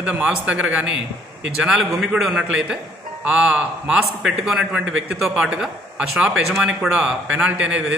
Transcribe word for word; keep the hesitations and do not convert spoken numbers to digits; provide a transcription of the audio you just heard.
Malls దగ్గర కానీ ఈ జనాలు గుమిగూడి ఉన్నట్లయితే ఆ మాస్క్ పెట్టుకున్నటువంటి వ్యక్తితో పాటుగా ఆ షాప్ యజమానికి కూడా పెనాల్టీ అనేది.